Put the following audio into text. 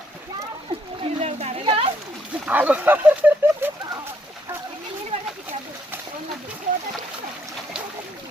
ఆగు.